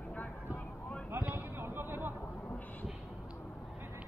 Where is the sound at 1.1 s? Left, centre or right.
Right.